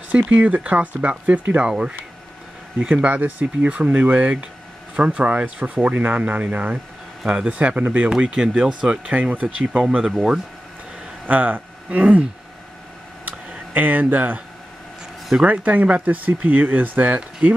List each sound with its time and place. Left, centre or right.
0.1 s speech: right
1.6 s speech: centre; by 3.4 s right
3.6 s speech: right
8.1 s speech: centre
9.1 s speech: right; by 10.4 s centre
11.2 s speech: right
13.7 s speech: right
15.4 s speech: right